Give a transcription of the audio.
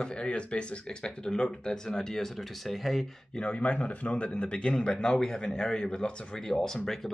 Of areas based expected and load. That's an idea sort of to say, hey, you know, you might not have known that in the beginning, but now we have an area with lots of really awesome breakable